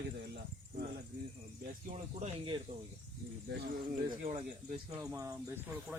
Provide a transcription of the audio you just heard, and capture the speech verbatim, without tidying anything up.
ಎಲ್ಲ ಎಲ್ಲ ಗ್ರೀನ್. ಬೇಸಿಗೆ ಒಳಗೆ ಕೂಡ ಹಿಂಗೆ ಇರ್ತಾವೆ ಈಗ. ಬೇಸಿಗೆ ಒಳಗೆ ಬೇಸಿಗೆ ಒಳಗೆ ಬೇಸಿಗೆ ಒಳಗೆ ಕೂಡ.